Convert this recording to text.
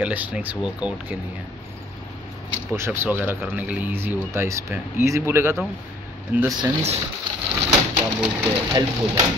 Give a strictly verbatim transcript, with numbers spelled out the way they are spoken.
Calisthenics workout के लिए, pushups वगैरह करने के लिए इजी होता है। इस पर ईजी बोलेगा तो in the sense क्या बोलते हैं, हेल्प हो जाती है।